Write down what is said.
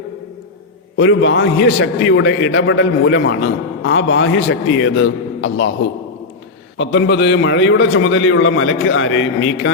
ഒരു ബാഹ്യശക്തിയുടെ ഇടപെടൽ മൂലമാണ്. ആ ബാഹ്യശക്തി ഏത്? അള്ളാഹു. 19. മഴയുടെ ചുമതലയുള്ള മലക്ക് ആര്?